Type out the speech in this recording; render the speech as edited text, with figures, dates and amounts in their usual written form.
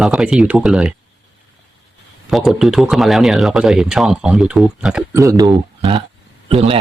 เราก็ไปที่ YouTube กันเลย พอกด YouTube เข้ามาแล้วเนี่ยเราก็จะเห็นช่องของ YouTube นะครับเลือกดูนะเรื่องแรก